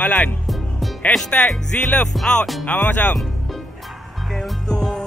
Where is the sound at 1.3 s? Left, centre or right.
Left.